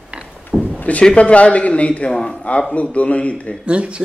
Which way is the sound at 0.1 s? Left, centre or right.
Right.